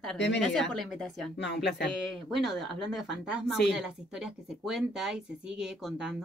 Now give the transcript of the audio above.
Bienvenida. Gracias por la invitación. No, un placer. Bueno, hablando de fantasma, una de las historias que se cuenta y se sigue contando.